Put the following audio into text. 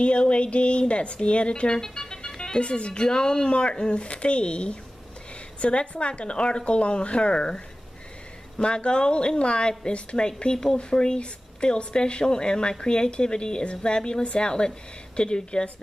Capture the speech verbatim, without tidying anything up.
G O A D, that's the editor. This is Joan Martin Fee. So that's like an article on her. My goal in life is to make people free, feel special, and my creativity is a fabulous outlet to do just